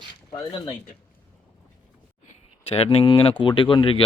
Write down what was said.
11 item. ചേട്ടൻ ഇങ്ങനെ കൂട്ടിക്കൊണ്ടിരിക്കുക.